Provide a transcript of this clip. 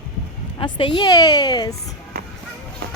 আস্তে, ইয়েস।